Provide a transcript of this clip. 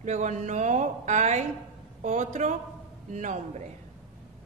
Luego, no hay otro nombre.